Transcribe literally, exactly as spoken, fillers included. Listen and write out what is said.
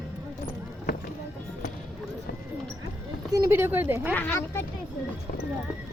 তিনি ভিডিও করে দে। হ্যাঁ।